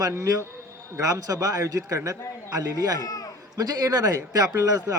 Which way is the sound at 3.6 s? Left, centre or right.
Right.